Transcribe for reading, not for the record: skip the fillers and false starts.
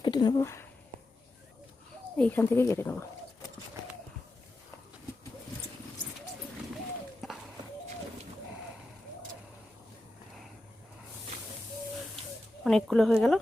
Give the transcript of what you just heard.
কেটে নেব, এইখান থেকে কেটে নেব। অনেকগুলো হয়ে গেল।